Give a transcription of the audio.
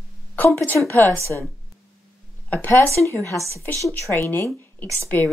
Competent person. A person who has sufficient training, experience.